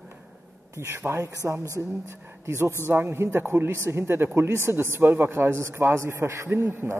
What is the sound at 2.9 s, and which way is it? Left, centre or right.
A man's voice, right.